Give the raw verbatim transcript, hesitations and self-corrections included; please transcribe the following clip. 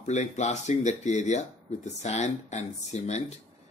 Plastering that area with sand and cement.